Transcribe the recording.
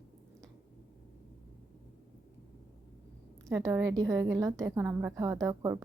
এটাও রেডি হয়ে গেল। তো এখন আমরা খাওয়া দাওয়া করব।